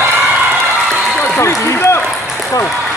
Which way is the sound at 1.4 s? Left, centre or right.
Left.